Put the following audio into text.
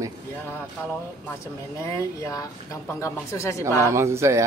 Ya kalau macam ini ya gampang-gampang susah sih Pak. Gampang-gampang susah ya.